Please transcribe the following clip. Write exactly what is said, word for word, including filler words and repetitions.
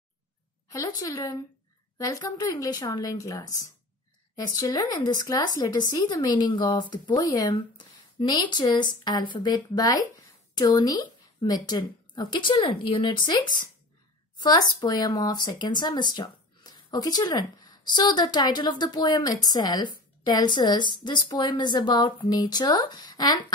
Hello children, welcome to English online class. Yes children, in this class let us see the meaning of the poem Nature's Alphabet by Tony Mitten. Okay children, Unit six, first poem of second semester. Okay children, so the title of the poem itself tells us this poem is about nature and